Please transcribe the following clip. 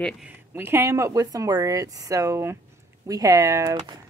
We came up with some words. So we have